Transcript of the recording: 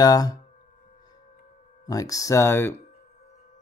Like so.